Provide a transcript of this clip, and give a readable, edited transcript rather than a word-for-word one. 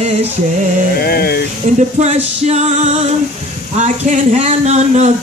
Yeah. Hey. In depression, I can't have none of.